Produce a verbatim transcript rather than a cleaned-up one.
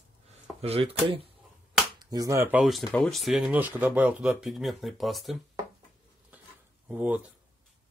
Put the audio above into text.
Жидкой. Не знаю, получится, не получится. Я немножко добавил туда пигментной пасты. Вот.